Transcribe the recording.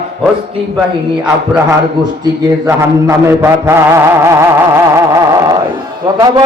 হস্তি বাহিনী আব্রাহার গোষ্ঠীকে জাহান্নামে পাঠায়। কথা।